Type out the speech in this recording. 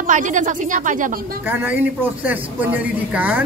Apa aja dan saksinya apa aja, Bang? Karena ini proses penyelidikan.